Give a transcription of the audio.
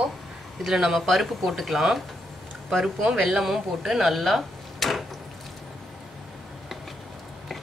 இதில் நம்ம பருப்பு போட்டுக்கலாம். பருப்பும் வெல்லமும் போட்டு நல்லா.